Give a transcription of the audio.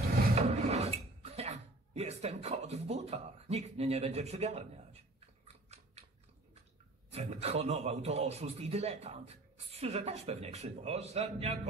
Jestem kot w butach. Nikt mnie nie będzie przygarniać. Ten konował to oszust i dyletant. Strzyże też pewnie krzywo. Ostatnia.